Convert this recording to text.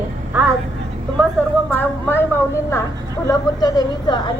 आज तुम्हा सर्व माय माऊलींना कोल्हापूरच्या देवीचं आणि.